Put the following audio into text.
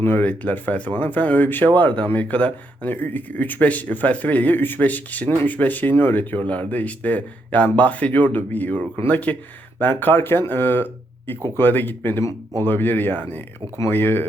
Öğrettiler felsefe falan öyle bir şey vardı Amerika'da. Hani 3-5 felsefeyle ilgili 3-5 kişinin 3-5 şeyini öğretiyorlardı. İşte yani bahsediyordu bir okulunda ki ben karken ilkokula da gitmedim olabilir yani. Okumayı.